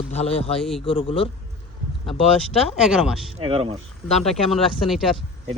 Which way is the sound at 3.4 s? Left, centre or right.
Right.